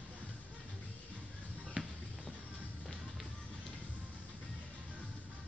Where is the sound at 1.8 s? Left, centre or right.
Right.